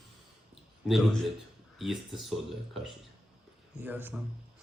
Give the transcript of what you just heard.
Не люблять їсти соду, як кажуть. Ясно.